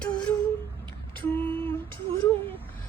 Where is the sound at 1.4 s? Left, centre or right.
Centre.